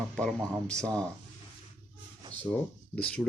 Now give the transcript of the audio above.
Paramahamsa. So the student.